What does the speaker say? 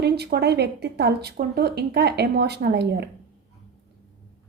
గురించి కూడా ఈ వ్యక్తి తలుచుకుంటూ ఇంకా ఎమోషనల్ అయ్యారు.